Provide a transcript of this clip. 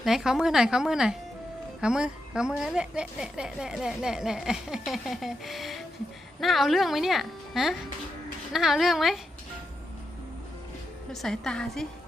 ไหนขอมือหน่อยขอมือหน่อย ขอมือขอมือเนี่ยเนี่ยเนี่ยเนี่ยเนี่ยเนี่ยเนี่ยเนี่ย น่าเอาเรื่องไหมเนี่ยฮะ น่าเอาเรื่องไหม ดูสายตาสิ